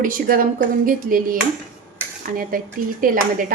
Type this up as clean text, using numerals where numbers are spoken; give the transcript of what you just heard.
थोडीशी गरम करून घेतलेली आहे आणि आता ती तेलामध्ये.